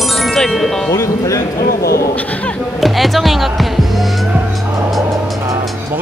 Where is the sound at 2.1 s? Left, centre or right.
Left.